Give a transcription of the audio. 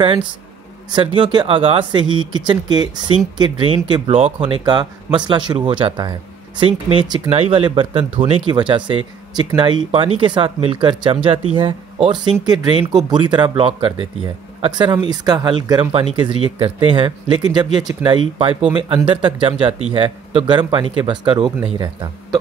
Friends, सर्दियों के आगाज़ से ही किचन के सिंक के ड्रेन के ब्लॉक होने का मसला शुरू हो जाता है। सिंक में चिकनाई वाले बर्तन धोने की वजह से चिकनाई पानी के साथ मिलकर जम जाती है और सिंक के ड्रेन को बुरी तरह ब्लॉक कर देती है। अक्सर हम इसका हल गर्म पानी के ज़रिए करते हैं, लेकिन जब यह चिकनाई पाइपों में अंदर तक जम जाती है तो गर्म पानी के बस का रोग नहीं रहता। तो